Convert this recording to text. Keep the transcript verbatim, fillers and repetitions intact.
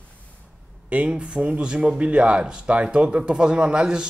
Em fundos imobiliários, tá? Então eu estou fazendo análise.